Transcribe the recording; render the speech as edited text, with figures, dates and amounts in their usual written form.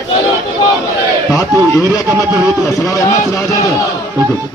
Party area committee wreath സഖാവ് MS Rajendran.